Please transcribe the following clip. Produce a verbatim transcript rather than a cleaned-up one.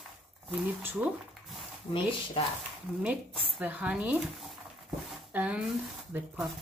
We need to Mix it up. Mix the honey and the.